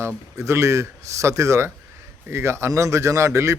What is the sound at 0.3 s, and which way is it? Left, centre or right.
A man's voice, right.